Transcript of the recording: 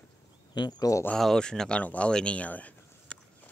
હું તો ભાવ આવશે, નકાનો ભાવ નહીં આવે.